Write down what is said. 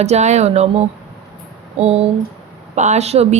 অজায় নমঃ। ওং পাশবী।